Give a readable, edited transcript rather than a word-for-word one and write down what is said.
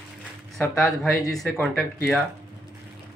सरताज भाई जी से कांटेक्ट किया।